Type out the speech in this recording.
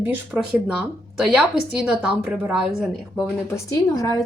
Більш прохідна, то я постійно там прибираю за них, бо вони постійно грають.